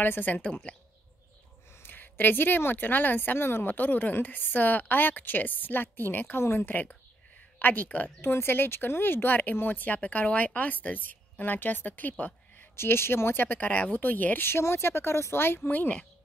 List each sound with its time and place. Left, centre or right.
0.0 s speech: left
0.7 s speech: left
1.8 s speech: left
6.7 s speech: left
8.2 s speech: left
9.9 s speech: left
12.7 s speech: left
14.5 s speech: left